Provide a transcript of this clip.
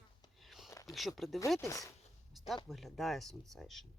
Якщо придивитись, ось так виглядає Sensation.